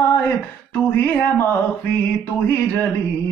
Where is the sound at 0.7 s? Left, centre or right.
Left.